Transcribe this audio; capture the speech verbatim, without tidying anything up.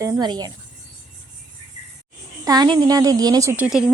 എന്ന് പറയുകയാണ്. താനെന്തിനാ ദിദിയനെ ചുറ്റി തിരിഞ്ഞ്.